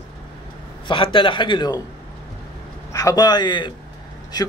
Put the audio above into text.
فحتى لحق لهم حبايب.